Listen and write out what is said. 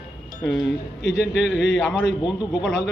এজেন্টের এই আমার ওই বন্ধু গোপাল হালদার।